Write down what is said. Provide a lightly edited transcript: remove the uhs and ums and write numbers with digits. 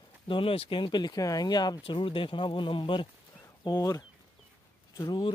दोनों स्क्रीन पे लिखे हुए आएंगे, आप ज़रूर देखना वो नंबर और ज़रूर।